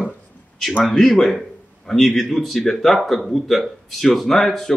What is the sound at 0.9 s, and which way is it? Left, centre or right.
Speech, centre.